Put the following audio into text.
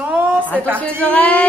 C'est parti. Les oreilles.